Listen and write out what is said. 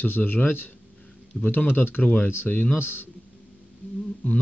Все зажать. И потом это открывается. И у нас